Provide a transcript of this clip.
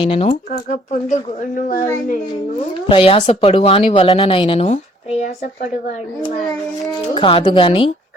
కాక పొందుగోను వలనైనను, ప్రయాసపడువాని వలననైనను ప్రయాసపడువాని వలనైనను కాదుగాని.